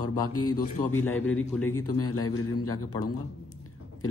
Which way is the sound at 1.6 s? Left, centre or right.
Left.